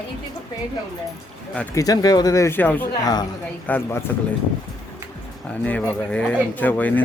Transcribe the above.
इथे फक्त हे ठेवलंय. किचन काय होतं त्या दिवशी? हां, तास भात सकले. आणि हे बघा, हे आमच्या वहिनी.